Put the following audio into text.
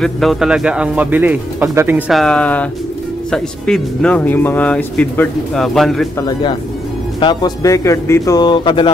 Daw talaga ang mabili pagdating sa speed, no? Yung mga speedbird, Van Riet talaga. Tapos Beckert dito kadalasan.